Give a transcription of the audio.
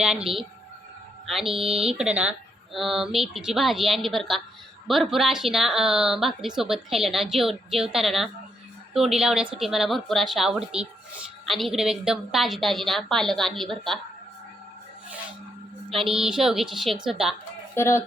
आणली आणि इकडं ना मेथीची भाजी आणली बरं का. भरपूर अशी ना भाकरीसोबत खायला ना जेवताना ना तोंडी लावण्यासाठी मला भरपूर अशी आवडती. आणि इकडे एकदम ताजी ताजी ना पालक आणली बरं का आणि शेवग्याची शेंगसुद्धा. तर.